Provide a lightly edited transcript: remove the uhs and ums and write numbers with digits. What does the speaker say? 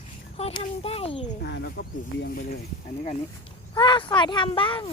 พอทำได้อยู่ แล้วก็ปลูกเรียงไปเลย อันนี้กันนี้ พ่อขอทำบ้าง